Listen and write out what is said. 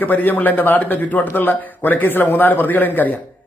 പരിചയമുള്ള എന്റെ നാടിന്റെ ചുറ്റുവട്ടത്തുള്ള കൊലക്കേസിലെ 3-4 പ്രതികളെ എനിക്കറിയാം.